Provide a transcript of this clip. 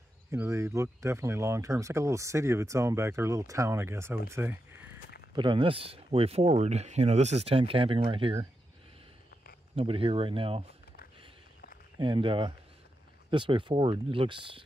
You know, they look definitely long-term. It's like a little city of its own back there, a little town, I guess I would say. But on this way forward, you know, this is tent camping right here. Nobody here right now. And this way forward, it looks